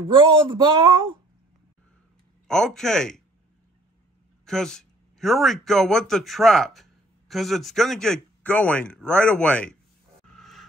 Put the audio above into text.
Roll the ball. Okay. Because here we go with the trap. Because it's going to get going right away.